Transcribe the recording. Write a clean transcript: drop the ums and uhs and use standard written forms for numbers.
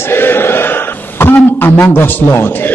Come among us, Lord.